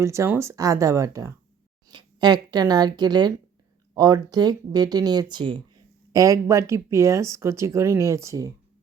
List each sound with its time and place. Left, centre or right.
0.0 s a woman's voice: centre